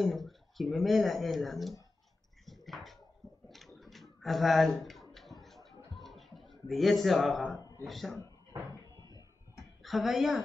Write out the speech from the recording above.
כי ממילא אין לנו. אבל ביצר הרע אפשר. חוויה.